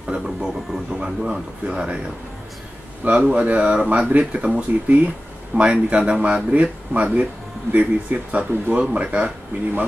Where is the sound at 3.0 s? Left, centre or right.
Right.